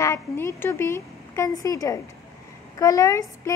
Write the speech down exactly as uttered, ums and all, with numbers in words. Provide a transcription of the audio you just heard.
That need to be considered. Colors play.